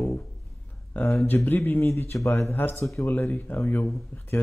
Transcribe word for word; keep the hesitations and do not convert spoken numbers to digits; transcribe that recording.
جبري بیمې دي چې باید هر څوک یې ولري او یو اختیاري.